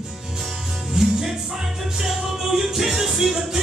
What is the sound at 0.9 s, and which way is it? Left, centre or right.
Music, centre.